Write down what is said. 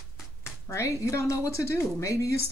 Right? You don't know what to do. Maybe you're